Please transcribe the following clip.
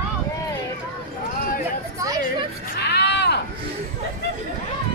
Ah!